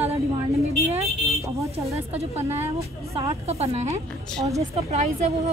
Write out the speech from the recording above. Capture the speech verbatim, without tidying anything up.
ज़्यादा डिमांड में भी है और बहुत चल रहा है। इसका जो पन्ना है वो साठ का पन्ना है और जो इसका प्राइस है वो है।